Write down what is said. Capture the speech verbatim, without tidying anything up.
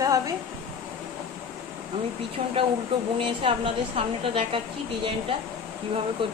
হবে। আমি পিছনটা উল্টো বুনে এসে আপনাদের সামনেটা দেখাচ্ছি ডিজাইনটা কিভাবে করতে।